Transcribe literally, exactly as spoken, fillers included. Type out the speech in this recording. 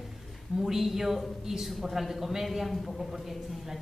Murillo y su corral de comedias, un poco porque este es el año.